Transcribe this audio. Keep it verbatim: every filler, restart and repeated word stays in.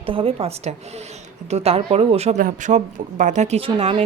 হবে পাঁচটা। তো তারপরেও ওসব সব বাধা কিছু না মেনে।